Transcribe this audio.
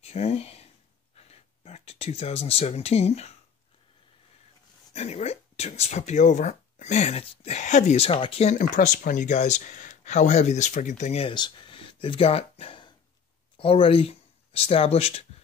Okay, back to 2017. Anyway, turn this puppy over. Man, it's heavy as hell. I can't impress upon you guys how heavy this friggin' thing is. They've got already established.